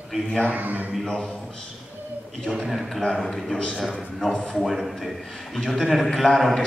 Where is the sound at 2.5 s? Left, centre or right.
Centre.